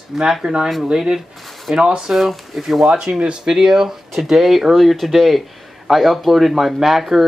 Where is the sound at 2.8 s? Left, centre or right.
Centre.